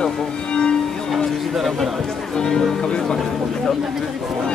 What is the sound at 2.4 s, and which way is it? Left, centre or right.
Speech, left.